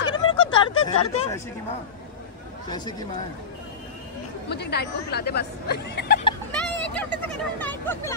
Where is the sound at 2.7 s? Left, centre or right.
Centre.